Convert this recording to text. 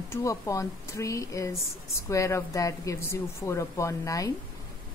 2 upon 3 is square of that gives you 4 upon 9.